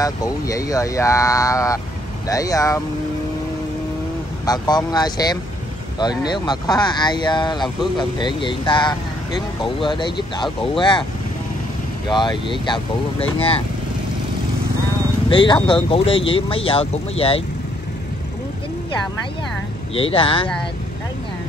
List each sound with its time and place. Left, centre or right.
0.0 s speech: centre
4.5 s speech: centre
12.1 s speech: centre
15.2 s speech: centre
19.9 s speech: centre